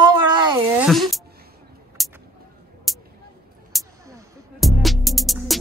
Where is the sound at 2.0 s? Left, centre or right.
Centre.